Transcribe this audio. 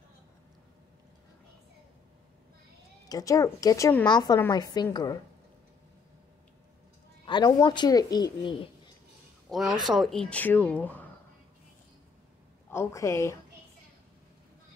Get your mouth out of my finger. I don't want you to eat me, or else I'll eat you. Okay.